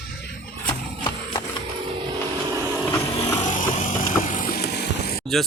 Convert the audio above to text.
Just.